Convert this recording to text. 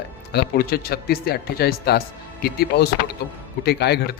आता पुढचे 36 ते 48 तास किती पाऊस पडतो, कुठे काय घडतं?